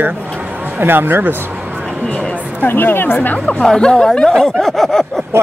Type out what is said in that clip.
And now I'm nervous. He is. I need to get him some alcohol. I know, I know. Well,